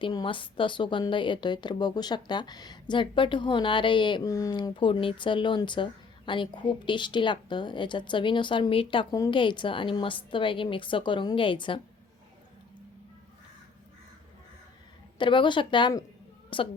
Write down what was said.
मस्त सुगंध येतोय. तर बघू शकता झटपट होणारे फोडणीचं लोणचं आणि खूप टेस्टी लागतं. याच्यात चवीनुसार मीठ टाकून घ्यायचं आणि मस्तपैकी मिक्स करून घ्यायचं. तर बघू शकता.